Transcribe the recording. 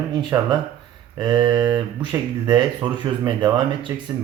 İnşallah bu şekilde soru çözmeye devam edeceksin.